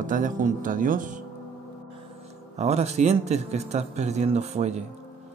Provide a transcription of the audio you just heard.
Batalla junto a Dios. Ahora sientes que estás perdiendo fuelle.